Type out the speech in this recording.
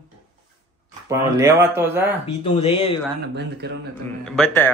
પણ લેવા તો જા. ઈ તો હું જઈ આવ્યો, આને બંધ કરો ને તમે. બતાય.